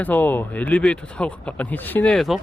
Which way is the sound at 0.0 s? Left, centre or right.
Centre.